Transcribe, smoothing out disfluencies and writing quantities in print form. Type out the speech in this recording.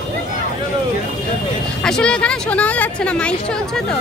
আসলে এখানে শোনাও যাচ্ছে না, মাইক চলছে তো।